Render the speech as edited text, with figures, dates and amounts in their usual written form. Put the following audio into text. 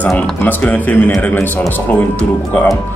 Exemple, masculin, féminin rek lañ soxla, soxla wuñ turu ku ko am.